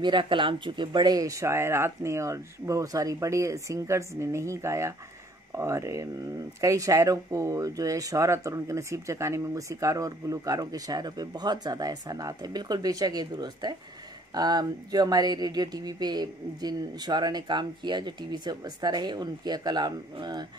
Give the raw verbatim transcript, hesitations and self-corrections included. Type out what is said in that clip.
मेरा कलाम चूँकि बड़े शायरात ने और बहुत सारी बड़े सिंगर्स ने नहीं गाया और कई शायरों को जो है शोहरत और उनके नसीब जगाने में मूसीकारों और गुलकारों के शायरों पे बहुत ज़्यादा एहसानात है। बिल्कुल बेशक ये दुरुस्त है। जो हमारे radio T V पे जिन शोरा ने काम किया, जो टीवी से वाबस्ता रहे, उनके कलाम।